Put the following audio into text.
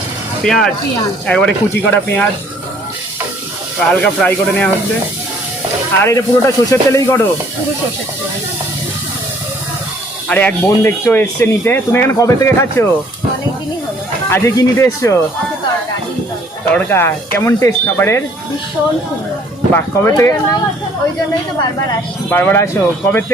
পেঁয়াজ, একবারে কুচি করা পেঁয়াজ হালকা ফ্রাই করে নেওয়া হচ্ছে। আর এটা পুরোটা সর্ষের তেলেই করো? পুরো সর্ষের তেল। আর এক বোন দেখছো এসছে নিতে। তুমি এখানে কবে থেকে খাচ্ছ? অনেকদিনই হলো। আজকে কি নিতে এসছো? তড়কা। কেমন টেস্ট খাবারের? ভীষণ সুন্দর। বাহ, কবে থেকে? ওই জন্যই তো বারবার আসি। বারবার আসো। কবে থেকে?